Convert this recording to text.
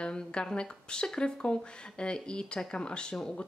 garnek przykrywką i czekam, aż się ugotuje.